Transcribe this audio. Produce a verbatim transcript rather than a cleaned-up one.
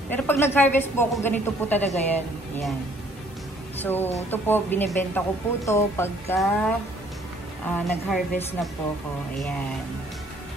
Pero pag nag-harvest po ako, ganito po talaga yan. Ayan. So, ito po, binibenta ko po to pagka uh, nag-harvest na po ako. Ayan.